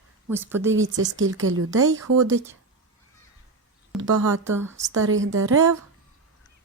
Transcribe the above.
Ось подивіться, скільки людей ходить. Тут багато старих дерев.